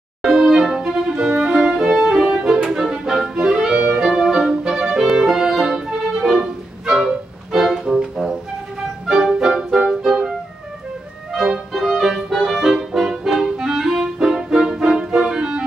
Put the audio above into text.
(no speech)